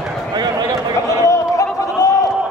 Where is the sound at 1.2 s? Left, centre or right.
Left.